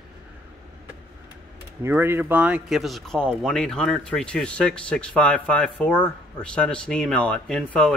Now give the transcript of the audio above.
When you're ready to buy, give us a call, 1-800-326-6554, or send us an email at info